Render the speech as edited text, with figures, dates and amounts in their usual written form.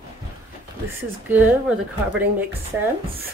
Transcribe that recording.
This is good where the carpeting makes sense.